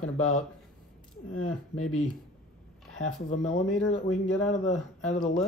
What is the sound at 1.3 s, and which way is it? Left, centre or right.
Speech, left.